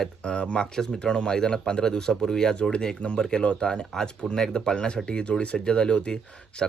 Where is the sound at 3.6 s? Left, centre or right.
Centre.